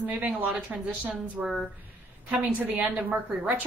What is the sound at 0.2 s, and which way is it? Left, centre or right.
Speech, right.